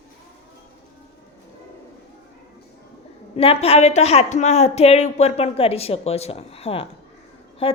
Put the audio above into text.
ના ફાવે તો હાથમાં હથેળી ઉપર પણ કરી શકો છો. હા.